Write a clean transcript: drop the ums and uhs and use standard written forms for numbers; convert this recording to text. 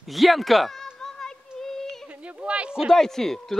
Генка! Не бойся. Куда идти? Туда.